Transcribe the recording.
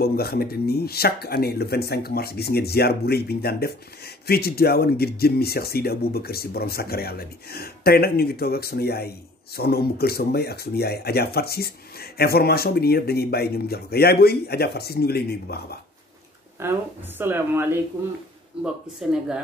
Boobu nga xamante ni chaque année le 25 mars gis ngeen ziar bu rëy bi ñu daan def fii ci Tivaouane ngir jëmmi Cheikh Seydi Aboubacar Sy borom sàkkara Yàlla bi. Tey nag ñu ngi toog ak sunu yaay soxna Umu Kalsom Mbaye ak sunu yaay Adja Fat Ciss. Information bi ni ñuy def dañuy bàyyi ñoom jox ko yaay booy Adja Fat Ciss, ñu ngi lay nuyu bu baax a baax. Waaw, salaamaaleykum mbokki Sénégal.